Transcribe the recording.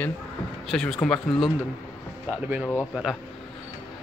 Especially if it was come back from London, that'd have been a lot better.